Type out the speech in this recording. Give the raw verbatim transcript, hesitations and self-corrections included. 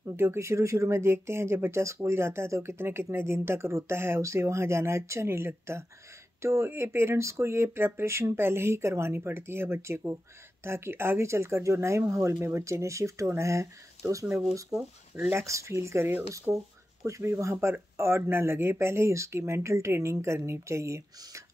क्योंकि शुरू शुरू में देखते हैं जब बच्चा स्कूल जाता है तो कितने कितने दिन तक रोता है, उसे वहाँ जाना अच्छा नहीं लगता। तो ये पेरेंट्स को ये प्रेपरेशन पहले ही करवानी पड़ती है बच्चे को, ताकि आगे चलकर जो नए माहौल में बच्चे ने शिफ्ट होना है तो उसमें वो उसको रिलैक्स फील करे, उसको कुछ भी वहाँ पर ऑड ना लगे। पहले ही उसकी मेंटल ट्रेनिंग करनी चाहिए।